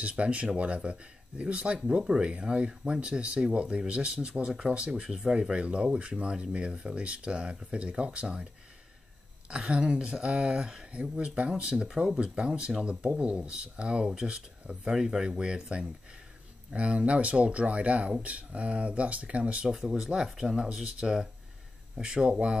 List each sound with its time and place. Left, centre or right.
0.0 s speech: right
9.8 s speech: right
13.0 s speech: right
19.7 s speech: centre